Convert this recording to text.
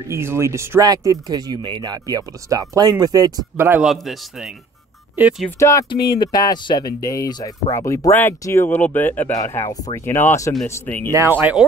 Easily distracted because you may not be able to stop playing with it, but I love this thing. If you've talked to me in the past 7 days, I've probably bragged to you a little bit about how freaking awesome this thing is. Now, I